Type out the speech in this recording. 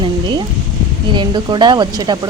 ఈ రెండు కూడా వచ్చేటప్పుడు.